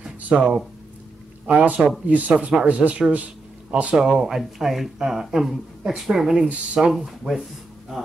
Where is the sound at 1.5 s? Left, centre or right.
Right.